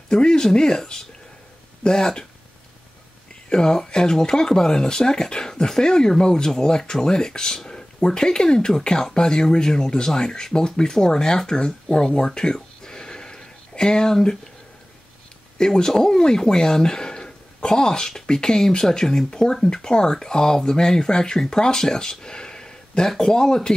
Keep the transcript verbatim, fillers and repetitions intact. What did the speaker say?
The reason is that, uh, as we'll talk about in a second, the failure modes of electrolytics were taken into account by the original designers, both before and after World War Two. And it was only when cost became such an important part of the manufacturing process that quality